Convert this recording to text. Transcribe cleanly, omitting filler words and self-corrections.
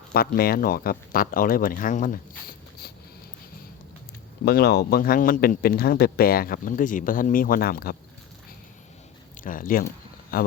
ปัดแม่มันออกครับ ตัดเอาเลยบัดนี้ฮังมันน่ะ เบิ่งแล้วเบิ่งฮังมันเป็นฮังแปะๆ ครับ มันคือสิบ่ทันมีหัวน้ำครับ ก็เลี้ยงเอา